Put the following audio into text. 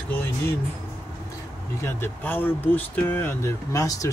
Going in, you got the power booster and the master.